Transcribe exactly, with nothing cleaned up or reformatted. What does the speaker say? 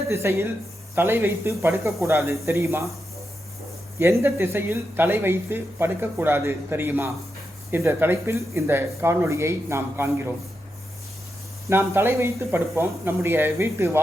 திசையில் தலை வைத்து படுக்கக்கூடாது தெரியுமா? எந்த திசையில் தலை வைத்து படுக்கக்கூடாது தெரியுமா என்ற தலைப்பில் இந்த காணொளியை நாம் காண்கிறோம். நாம் தலை வைத்து படுப்போம். நம்முடைய வீட்டு.